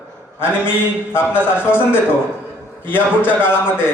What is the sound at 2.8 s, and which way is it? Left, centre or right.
Speech, left.